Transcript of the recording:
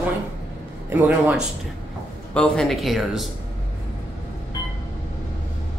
And we're going to watch both indicators.